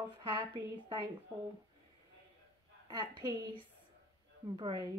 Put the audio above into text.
Happy, thankful, at peace, brave.